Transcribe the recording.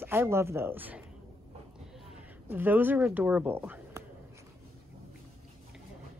I love those. Those are adorable.